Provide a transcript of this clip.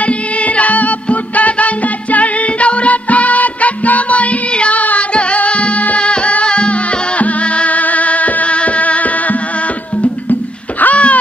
ಶರೀರ ಪುಟ್ಟದಂಗ ಚಂಡೌರ ತಾಕತ್ತ ಮೈಯಾಗ.